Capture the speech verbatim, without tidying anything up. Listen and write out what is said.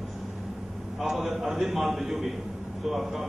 आप अगर हर दिन माल भेजोगे तो आपका।